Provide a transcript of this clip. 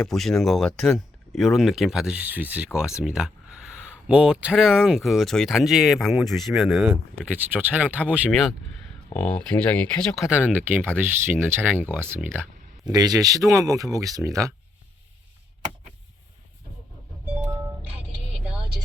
보시는 것 같은 이런 느낌 받으실 수 있으실 것 같습니다. 뭐 차량 그 저희 단지에 방문 주시면은 이렇게 직접 차량 타보시면 굉장히 쾌적하다는 느낌 받으실 수 있는 차량인 것 같습니다. 네, 이제 시동 한번 켜보겠습니다. 카드를 넣어주세요.